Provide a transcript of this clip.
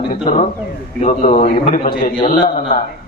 ಮಿತ್ರರು ಇವತ್ತು ಇಬ್ಬರಿ ಪಂಚಾಯತಿ ಎಲ್ಲ ನನ್ನ.